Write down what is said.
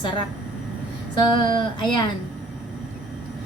Sarap. So, ayan.